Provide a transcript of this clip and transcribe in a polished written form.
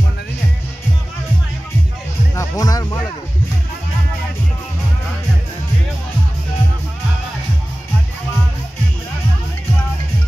ના, ફોન આવ્યો માલક.